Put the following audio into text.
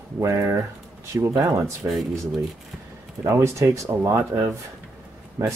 where she will balance very easily. It always takes a lot of